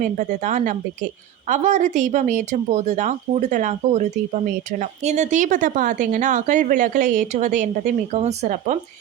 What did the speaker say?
என்பதுதான் நம்பிக்கை. அவ்வாறு தீபம் ஏற்றும் போதுதான் கூடுதலாக ஒரு தீபம் ஏற்றணும். இந்த தீபத்தை பார்த்தீங்கன்னா அகல் விளக்கில் ஏற்றுவது என்பது மிகவும் சிறப்பு.